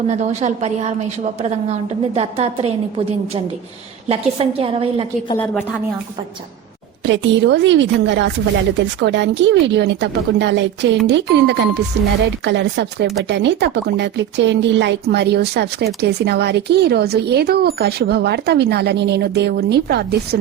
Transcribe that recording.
ఉన్న దోషాలు పరిహారమై శుభప్రదంగా ఉంటుంది. దత్తాత్రేయుని పూజించండి. లక్కీ సంఖ్య 60, లక్కీ కలర్ బఠానీ ఆకుపచ్చ. ప్రతిరోజు ఈ విధంగా రాశి ఫలాలు తెలుసుకోవడానికి వీడియోని తప్పకుండా లైక్ చేయండి. క్రింద కనిపిస్తున్న red colour subscribe button ని తప్పకుండా క్లిక్ చేయండి. లైక్ మరియు సబ్స్క్రైబ్ చేసిన వారికి ఈ రోజు ఏదో ఒక శుభవార్త వినాలని నేను దేవుణ్ణి ప్రార్థిస్తున్నాను.